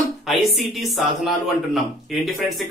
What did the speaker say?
ICT సాధనాలు అంటున్నాం. ఏంటి ఫ్రెండ్స్?